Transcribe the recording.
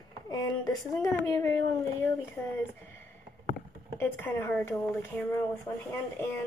And this isn't going to be a very long video because it's kind of hard to hold a camera with one hand, and